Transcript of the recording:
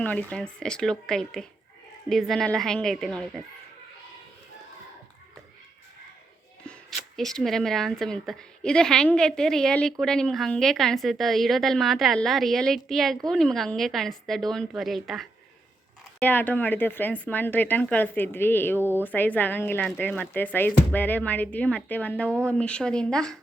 ನೋಡಿ ಫ್ರೆಂಡ್ಸ್, ಎಷ್ಟು ಲುಕ್ ಐತೆ, ಡಿಸೈನ್ ಎಲ್ಲ ಹೆಂಗೈತೆ ನೋಡಿ ಫ್ರೆಂಡ್ಸ್. ಎಷ್ಟು ಮಿರ ಮಿರ ಅಂತ ಮಿಂತ. ಇದು ಹೆಂಗೈತೆ ರಿಯಲಿ ಕೂಡ ನಿಮ್ಗೆ ಹಾಗೆ ಕಾಣಿಸುತ್ತೆ. ಇಡೋದಲ್ಲಿ ಮಾತ್ರ ಅಲ್ಲ, ರಿಯಾಲಿಟಿಯಾಗೂ ನಿಮ್ಗೆ ಹಂಗೆ ಕಾಣಿಸುತ್ತೆ. Don't worry ಆಯಿತಾ. ಆರ್ಡ್ರ್ ಮಾಡಿದ್ದೆ ಫ್ರೆಂಡ್ಸ್, ಮೊನ್ನೆ ರಿಟರ್ನ್ ಕಳಿಸಿದ್ವಿ, ಇವು ಸೈಜ್ ಆಗಂಗಿಲ್ಲ ಅಂತೇಳಿ. ಮತ್ತೆ ಸೈಜ್ ಬೇರೆ ಮಾಡಿದ್ವಿ, ಮತ್ತೆ ಬಂದವು ಮೀಶೋದಿಂದ.